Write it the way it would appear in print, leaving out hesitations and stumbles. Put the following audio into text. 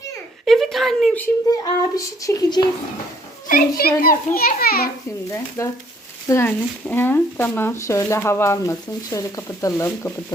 Evet annem, şimdi abişi çekeceğiz. Şimdi şöyle yapalım. Bak şimdi. Dur. Dur anne. Ha, tamam, şöyle hava almasın. Şöyle kapatalım, kapatalım.